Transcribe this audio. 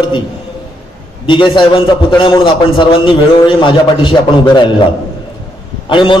दिघे साहेबांचा पुतण्या म्हणून आपण सर्वांनी वेळोवेळी माझ्या पाठीशी आपण उभे राहिलेलो आहात. आणि म्हणून.